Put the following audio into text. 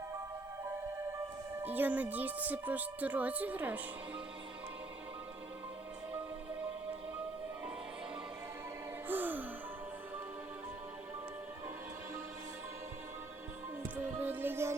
Я надіюсь, це просто розіграш. Я.